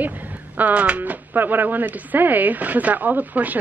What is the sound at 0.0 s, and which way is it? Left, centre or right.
A woman's voice, right.